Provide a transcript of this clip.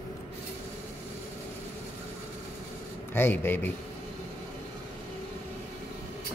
Hey, baby.